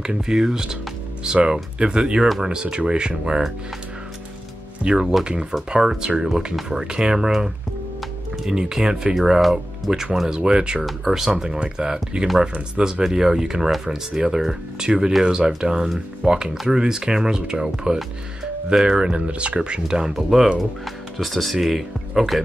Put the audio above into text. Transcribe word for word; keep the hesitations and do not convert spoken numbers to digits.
Confused. So if the, you're ever in a situation where you're looking for parts or you're looking for a camera and you can't figure out which one is which or, or something like that, you can reference this video, you can reference the other two videos I've done walking through these cameras, which I will put there and in the description down below, just to see, okay,